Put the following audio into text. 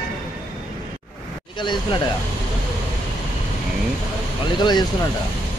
మల్లికలు చేస్తున్నట, మల్లికలు చేస్తున్నట.